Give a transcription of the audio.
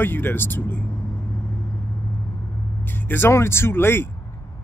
You that it's too late. It's only too late.